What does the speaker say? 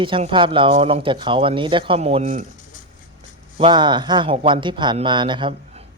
ที่ช่างภาพเราลงจากเขาวันนี้ได้ข้อมูล ว่า 5-6 วันที่ผ่านมานะครับ